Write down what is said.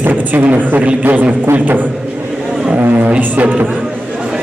Деструктивных религиозных культах и сектах.